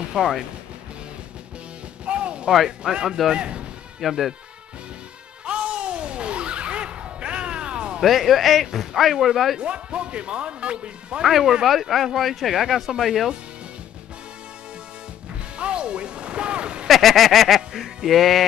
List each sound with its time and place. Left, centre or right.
0.2 s speech: right
2.0 s music: right
2.8 s speech: right
3.3 s speech: right
4.0 s speech: centre
5.4 s music: right
8.0 s speech: centre
9.6 s speech: right
11.2 s speech: centre
15.5 s music: right
16.8 s speech: centre
17.6 s music: centre